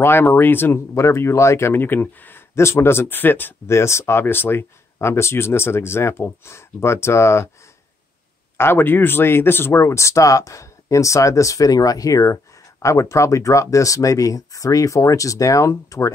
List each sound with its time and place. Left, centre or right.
0.0 s speech: left
8.5 s speech: left